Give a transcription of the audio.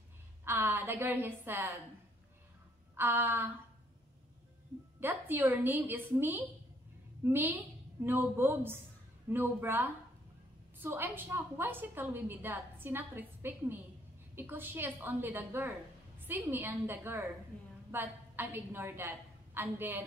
The girl, he said, that your name is me, no boobs, no bra. So I'm shocked. Why she telling me that? She not respect me because she is only the girl. See me and the girl. Yeah. But I'm ignore that. And then